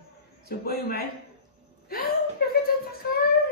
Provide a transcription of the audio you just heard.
Se eu ponho mais. Ah, pior que adianta carne.